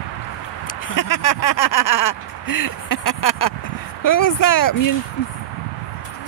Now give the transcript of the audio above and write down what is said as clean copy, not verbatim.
What was that?